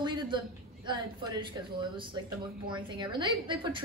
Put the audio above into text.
Deleted the footage because, well, it was like the most boring thing ever. And they put